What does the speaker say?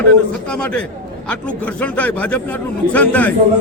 સત્તા માટે આટલું ઘર્ષણ થાય, ભાજપને આટલું નુકસાન થાય.